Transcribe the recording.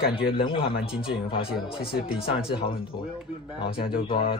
感觉人物还蛮精致，你会发现其实比上一次好很多。然后现在就不知道。